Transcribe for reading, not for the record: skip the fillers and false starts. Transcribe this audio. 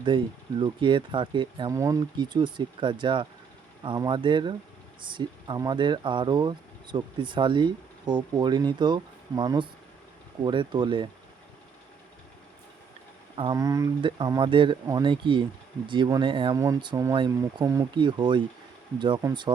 মধ্যেই লুকিয়ে থাকে এমন কিছু শিক্ষা যা আমাদের আরও শক্তিশালী ও পরিণত মানুষ করে তোলে। আমাদের অনেকই জীবনে এমন সময় মুখোমুখি হই যখন সব।